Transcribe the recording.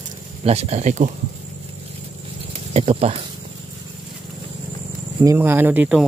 Plus, aray ko. Ito pa. May mga ano dito.